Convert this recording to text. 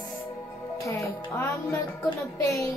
Okay, I'm gonna be.